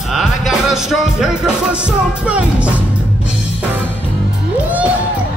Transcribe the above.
I got a strong anchor for some bass. Woo!